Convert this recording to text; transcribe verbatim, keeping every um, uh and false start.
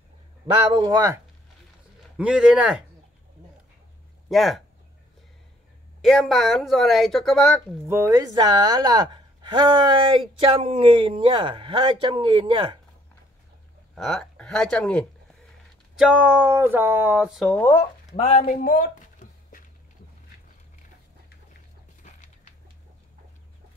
Ba bông hoa như thế này nha. Em bán giò này cho các bác với giá là hai trăm nghìn nha, hai trăm nghìn nha. Đó, hai trăm nghìn cho giò số ba mươi mốt.